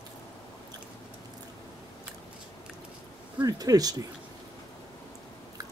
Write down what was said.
Pretty tasty.